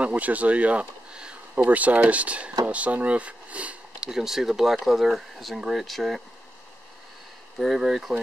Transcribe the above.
Which is a oversized sunroof. You can see the black leather is in great shape. Very, very clean.